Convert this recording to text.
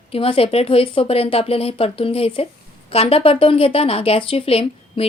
किंवा सेपरेट होईस तोपर्यंत आपल्याला हे परतून घ्यायचे. कांदा परतवून घेताना गॅसची फ्लेम.